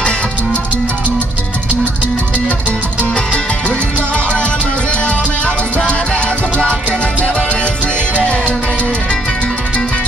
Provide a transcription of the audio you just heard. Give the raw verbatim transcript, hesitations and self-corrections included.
Please, Lord, have mercy on me. I was blind as a block and the devil is leading me.